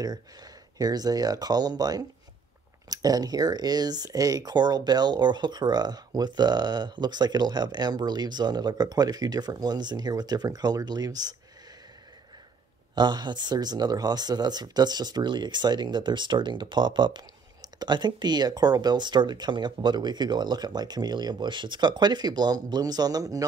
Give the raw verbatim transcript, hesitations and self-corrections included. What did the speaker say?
Here's a, uh, columbine. And here is a coral bell or heuchera with, uh, looks like it'll have amber leaves on it. I've got quite a few different ones in here with different colored leaves. Uh, that's, there's another hosta. That's, that's just really exciting that they're starting to pop up. I think the uh, coral bells started coming up about a week ago. And look at my camellia bush. It's got quite a few blom- blooms on them.